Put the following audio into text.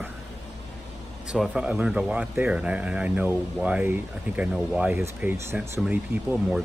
So I thought I learned a lot there, and I know why, I think I know why his page sent so many people more.